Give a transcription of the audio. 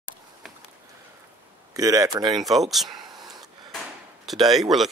Good afternoon, folks. Today we're looking